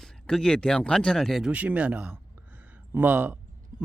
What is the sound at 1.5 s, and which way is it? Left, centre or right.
Speech, right.